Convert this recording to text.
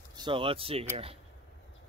So let's see here.